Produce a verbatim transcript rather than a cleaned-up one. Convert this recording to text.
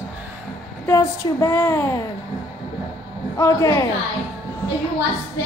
That's too bad. Okay. Guys, if you watch this.